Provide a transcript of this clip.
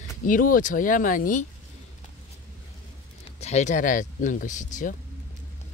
이루어져야만이 잘 자라는 것이죠.